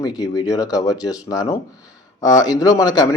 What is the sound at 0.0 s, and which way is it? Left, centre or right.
Speech, centre.